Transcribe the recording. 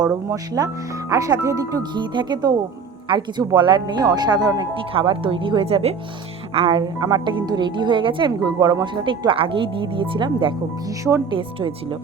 গরম মশলা আর সাথে যদি একটু ঘি থাকে তো আর কিছু বলার নেই, অসাধারণ একটি খাবার তৈরি হয়ে যাবে। আর আমারটা কিন্তু রেডি হয়ে গেছে। আমি গরম মশলাটা একটু আগেই দিয়ে দিয়েছিলাম, দেখো ভীষণ টেস্ট হয়েছিল।